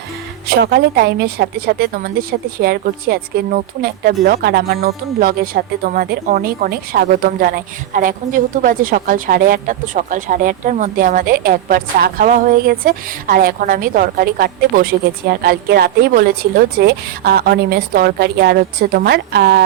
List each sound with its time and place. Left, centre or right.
0.4 s speech: right